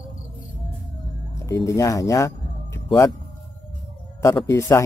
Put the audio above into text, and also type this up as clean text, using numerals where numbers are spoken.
Jadi intinya hanya dibuat terpisah.